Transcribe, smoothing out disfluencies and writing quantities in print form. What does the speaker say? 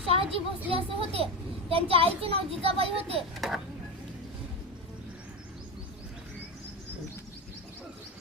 शहाजी भोसले असे होते. त्यांच्या आईचे नाव जिजाबाई होते.